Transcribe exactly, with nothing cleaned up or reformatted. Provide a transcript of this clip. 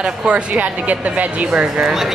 But of course you had to get the veggie burger.